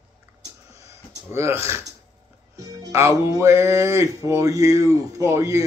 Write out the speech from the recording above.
Ugh. I will wait for you, for you.